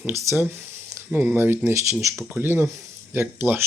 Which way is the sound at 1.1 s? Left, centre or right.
Right.